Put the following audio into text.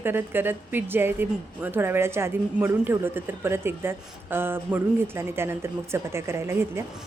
करत करत पीठ जे आहे ते थोड्या वेळाच्या आधी मळून ठेवलं होतं, तर परत एकदा मळून घेतलं आणि त्यानंतर मग चपात्या करायला घेतल्या.